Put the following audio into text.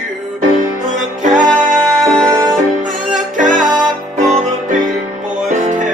Look out for the big boys.